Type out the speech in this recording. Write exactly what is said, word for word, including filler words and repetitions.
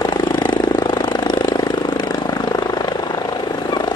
(no speech)